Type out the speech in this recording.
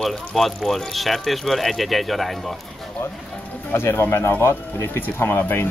Vadból, sertésből egy-egy-egy arányba. Azért van benne a vad, hogy egy picit hamarabb beindul.